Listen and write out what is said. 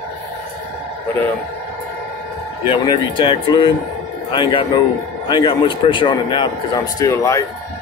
But yeah, whenever you tag fluid, I ain't got much pressure on it now because I'm still light.